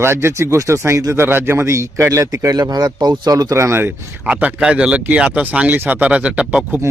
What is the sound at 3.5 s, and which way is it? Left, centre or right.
Speech, right.